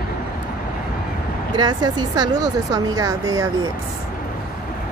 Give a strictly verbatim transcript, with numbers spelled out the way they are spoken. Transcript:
Gracias y saludos de su amiga Bea V X.